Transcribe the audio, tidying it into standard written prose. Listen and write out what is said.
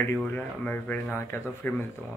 Ready हो रहा है, मैं भी पहले नहा के आता हूँ, फिर मिलता हूँ।